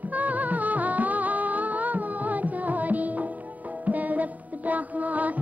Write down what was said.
आ जारी तड़प रहा।